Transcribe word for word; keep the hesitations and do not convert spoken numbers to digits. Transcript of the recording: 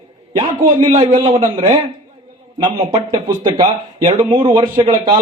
ಯಾಕೆ ಓದ್ಲಿಲ್ಲ ಇವೆಲ್ಲವನ್ನಂದ್ರೆ, ನಮ್ಮ ಪಠ್ಯ ಪುಸ್ತಕ ಎರಡು ಮೂರು ವರ್ಷಗಳ ಕಾಲ.